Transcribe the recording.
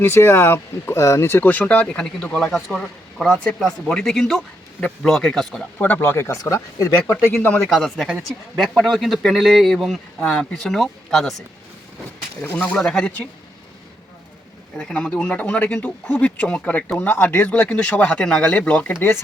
নিচের কোশ্চনটা এখানে কিন্তু গলা কাজ করা আছে, প্লাস বডিতে কিন্তু এটা ব্লকের কাজ করা, পুরোটা ব্লকের কাজ করা। এর ব্যাকপার্টটাই কিন্তু আমাদের কাজ আছে, দেখা যাচ্ছে। ব্যাকপার্টেও কিন্তু প্যানেলে এবং পিছনেও কাজ আছে। ওনাগুলো দেখা যাচ্ছে, দেখেন আমাদের ওনাটা কিন্তু খুবই চমৎকার একটা ওনা। আর ড্রেসগুলো কিন্তু সবার হাতে নাগালে, ব্লকের ড্রেস।